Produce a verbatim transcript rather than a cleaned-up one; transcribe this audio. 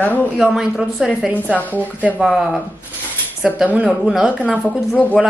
Eu am mai introdus o referință acum câteva săptămâni, o lună, când am făcut vlogul ăla.